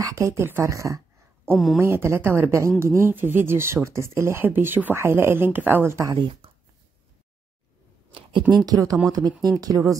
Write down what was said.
حكاية الفرخة أم 143 جنيه في فيديو ال shorts، اللي يحب يشوفه هيلاقي ال link في أول تعليق. 2 كيلو طماطم، 2 كيلو رز.